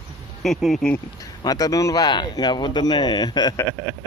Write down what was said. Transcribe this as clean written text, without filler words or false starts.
Matur nuwun, Pak, ngapunten.